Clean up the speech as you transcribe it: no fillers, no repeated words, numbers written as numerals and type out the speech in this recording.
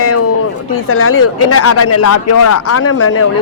ဟိုဒီဇာတ်လမ်းလေးကိုအင်တိုက်အားတိုက်နဲ့လာပြောတာအားနဲ့မာန်နဲ့ကိုလေ။